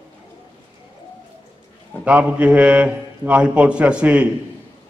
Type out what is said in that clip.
Tapu ki he ngaahi potu siasi.